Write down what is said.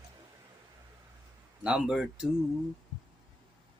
Number 2.